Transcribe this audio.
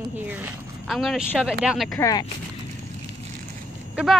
Here. I'm gonna shove it down the crack. Goodbye.